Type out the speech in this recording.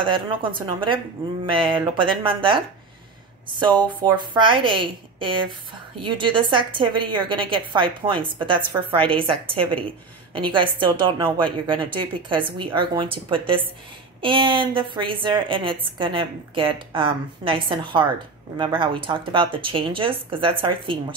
Cuaderno con su nombre, me lo pueden mandar. So for Friday, if you do this activity, you're going to get 5 points, but that's for Friday's activity. And you guys still don't know what you're going to do because we are going to put this in the freezer and it's going to get nice and hard. Remember how we talked about the changes? Because that's our theme. We're